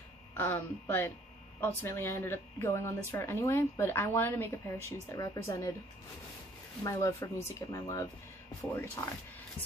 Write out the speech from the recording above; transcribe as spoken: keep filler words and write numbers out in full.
Um, but ultimately I ended up going on this route anyway, but I wanted to make a pair of shoes that represented my love for music and my love for guitar.